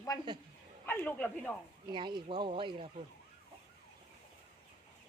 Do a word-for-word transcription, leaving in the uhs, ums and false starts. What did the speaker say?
มันมันลุกแล้วพี่น้อง อีหยังอีกวอวออีกแล้วพุ่น